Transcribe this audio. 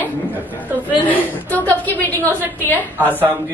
तो फिर तो कब की मीटिंग हो सकती है? आज शाम की।